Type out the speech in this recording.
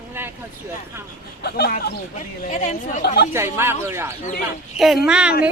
แรกค่ะเสือค่ะ ก็มาถูกพอดีเลย ดีใจมากเลยอ่ะรู้ป่ะ เก่งมากนี่